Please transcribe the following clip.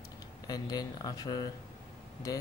And then after this,